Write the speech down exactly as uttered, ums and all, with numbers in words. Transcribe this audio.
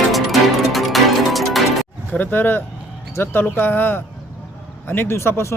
खरं तर जत तालुका हा अनेक दिवसापासून.